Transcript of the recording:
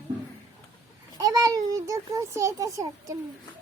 এবার ভিডিও করছি, এটা সবচেয়ে।